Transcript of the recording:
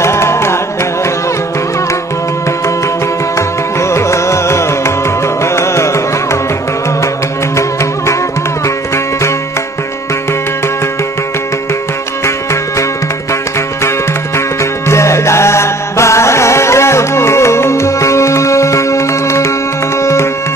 జడ.